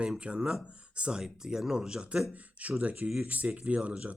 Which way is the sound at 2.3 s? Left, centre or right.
Right.